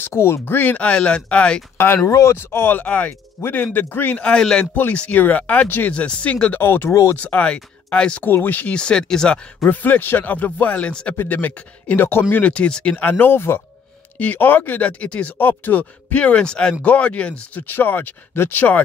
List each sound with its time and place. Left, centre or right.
0.0 s speech: left; by 1.6 s centre
2.0 s speech: left; by 3.1 s centre
3.1 s speech: left
6.6 s speech: left; by 9.7 s centre
9.7 s speech: left
13.2 s speech: left